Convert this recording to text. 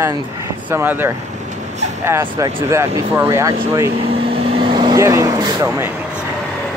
And some other aspects of that before we actually get into the domains.